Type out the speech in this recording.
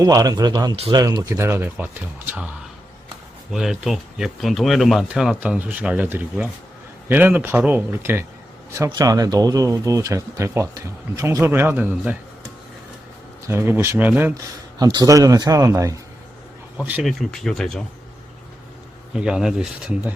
알은 그래도 한 2달 정도 기다려야 될 것 같아요. 자, 오늘 또 예쁜 동해르만 태어났다는 소식 알려드리고요. 얘네는 바로 이렇게 사육장 안에 넣어줘도 될 것 같아요. 좀 청소를 해야 되는데, 자, 여기 보시면은 한 2달 전에 태어난 아이, 확실히 좀 비교되죠. 여기 안에도 있을 텐데.